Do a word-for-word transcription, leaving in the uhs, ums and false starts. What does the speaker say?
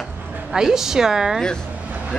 Are you sure? Yes.